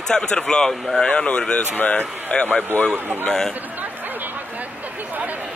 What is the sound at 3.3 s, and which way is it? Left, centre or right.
Speech, centre.